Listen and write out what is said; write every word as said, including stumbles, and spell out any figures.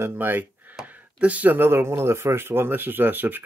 In my, this is another one of the first one. This is a subscription.